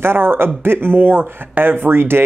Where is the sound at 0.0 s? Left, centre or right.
Right.